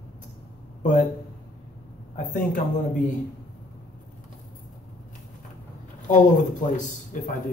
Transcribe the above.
But I think I'm going to be all over the place if I do.